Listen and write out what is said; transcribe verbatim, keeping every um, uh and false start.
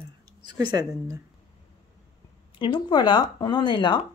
Ce que ça donne. Et donc voilà, on en est là.